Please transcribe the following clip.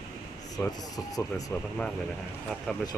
สวยสุดๆเลยสวยมากๆเลยนะฮะถ้าท่านผู้ชม